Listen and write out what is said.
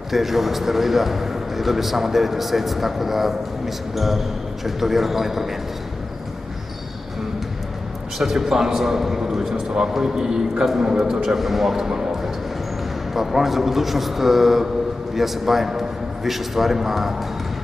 Teži oblik steroida je dobio samo 9 meseci, tako da mislim da će to vjerojatno oni promijeniti. Šta ti je u planu za budućnost ovako i kad bi mogli da te očekujemo u oktagonu opet? Pa plan za budućnost, ja se bavim više stvarima.